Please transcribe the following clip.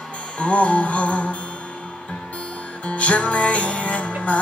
Oh, gently in my.